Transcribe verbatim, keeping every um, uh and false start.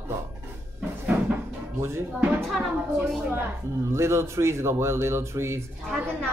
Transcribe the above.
아까 뭐지? 뭐처럼 보인다. 음, little trees가 뭐야? Little trees. 작은.